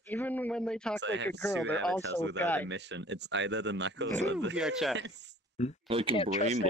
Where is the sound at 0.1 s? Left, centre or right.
Centre.